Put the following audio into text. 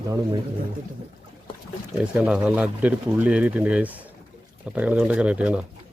ഇതാണ് ഗൈസ്. കണ്ട, നല്ല അടിയൊരു പുള്ളി ഏറിയിട്ടുണ്ട് ഗൈസ്. തട്ടക്കണ ചൂണ്ടൊക്കെ കിട്ടി കണ്ട.